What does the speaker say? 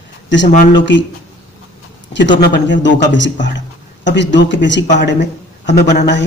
जैसे मान लो कि ये तो अपना बन गया 2 का बेसिक पहाड़ा। अब इस 2 के बेसिक पहाड़े में हमें बनाना है।